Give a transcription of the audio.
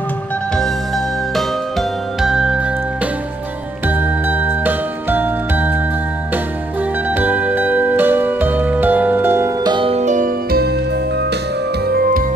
(no speech)